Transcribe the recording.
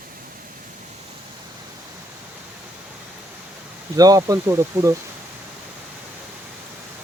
जाऊ आपण थोडं पुढं.